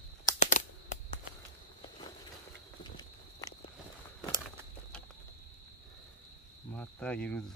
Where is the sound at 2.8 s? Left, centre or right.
Centre.